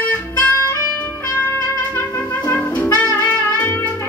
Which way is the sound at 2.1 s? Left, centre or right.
Left.